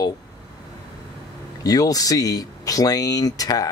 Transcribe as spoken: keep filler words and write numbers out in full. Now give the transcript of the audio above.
You'll see plain text.